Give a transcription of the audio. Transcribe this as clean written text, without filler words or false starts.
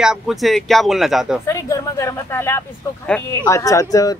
आप कुछ क्या बोलना चाहते हो? सर ये गर्मा गर्म है, पहले आप इसको खाइए। अच्छा,